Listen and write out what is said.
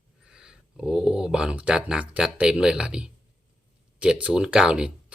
โอ้บ่าวหนองจัดหนักจัดเต็มเลยล่ะนี่709นี่